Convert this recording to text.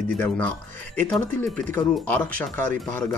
දැවුණා. ඒ තනතිල්ලේ ප්‍රතිකරු ආරක්ෂාකාරී පහර.